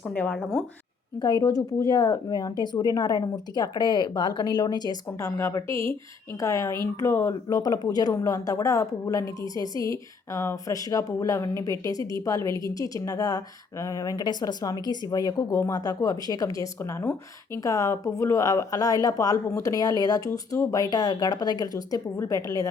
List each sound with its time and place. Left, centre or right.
0.0 s speech: centre
1.2 s speech: left
5.2 s speech: left
7.4 s speech: left
8.1 s a woman's voice: left
17.6 s a woman's voice: left